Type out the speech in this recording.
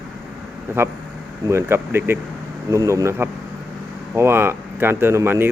นะครับ เหมือนกับเด็กๆหนุ่มๆนะครับ เพราะว่าการเติมน้ำมันนี้